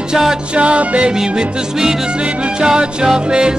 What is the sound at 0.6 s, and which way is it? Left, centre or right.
Music, right.